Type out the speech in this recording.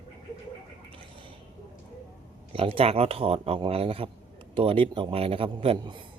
หลังจากเราถอดออกมาแล้วนะครับ ตัวดิสออกมาแล้วนะครับเพื่อนๆ